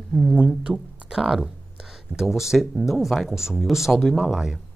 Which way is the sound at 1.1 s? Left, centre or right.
Centre.